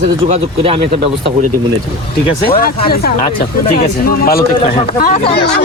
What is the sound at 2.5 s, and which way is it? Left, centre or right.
Speech, left.